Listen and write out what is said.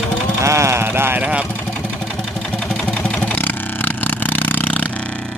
ได้นะครับ